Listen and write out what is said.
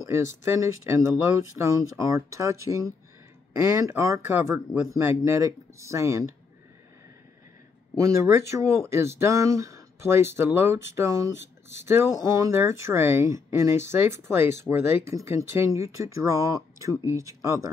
Is finished and the lodestones are touching and are covered with magnetic sand. When the ritual is done, place the lodestones still on their tray in a safe place where they can continue to draw to each other.